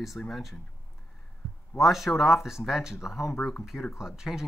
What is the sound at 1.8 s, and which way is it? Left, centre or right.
Speech, centre.